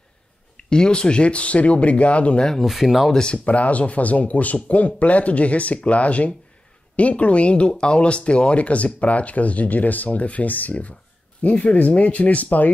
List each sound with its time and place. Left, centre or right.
0.6 s speech: centre
2.6 s speech: centre
3.4 s speech: left